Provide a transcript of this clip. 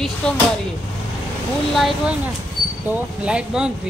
System વાળી, ફૂલ light હોય ને તો લાઇટ બંધ.